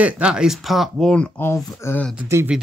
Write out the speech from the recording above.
That is part one of the DVD.